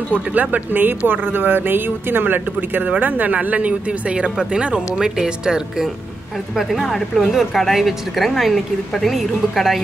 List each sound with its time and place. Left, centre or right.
0.1 s speech: right; by 5.9 s centre
6.5 s a woman's voice: centre